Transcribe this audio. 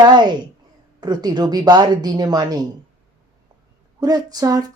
যায় প্রতি রবিবার দিনে মানে। ওরা চার।